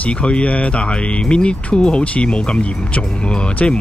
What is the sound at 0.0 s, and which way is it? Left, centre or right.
Speech, left.